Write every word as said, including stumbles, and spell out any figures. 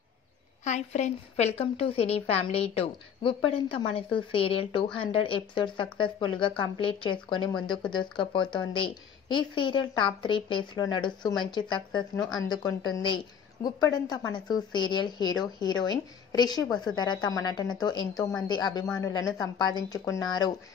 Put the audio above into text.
Hi friends, welcome to Cine Family two. Guppedantha Manasu serial two hundred episode సక్సెస్ఫుల్గా complete చేసుకొని ముందుకు దూసుకుపోతోంది. ఈ serial top three ప్లేస్లో నడుస్తూ మంచి సక్సెస్ను అందుకుంటుంది. గుప్పెడంత మనసు serial hero heroine Rishi Vasudhara తమ నటనతో ఎంతోమంది అభిమానులను సంపాదించుకున్నారు.